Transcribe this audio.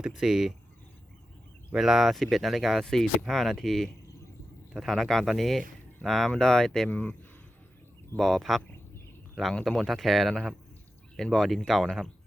14 เวลา 11:45 นาที สถานการณ์ตอนนี้น้ำได้เต็ม บ่อพัก หลังตำบลท่าแคแล้วนะครับ เป็นบ่อดินเก่านะครับ